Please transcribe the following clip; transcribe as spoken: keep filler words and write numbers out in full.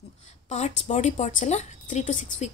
Parts, body parts ಎಲ್ಲ three to six week.